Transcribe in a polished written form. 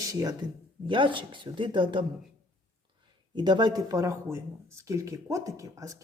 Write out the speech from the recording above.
Ще один м'ячик сюди додамо. І давайте порахуємо, скільки котиків, а скільки.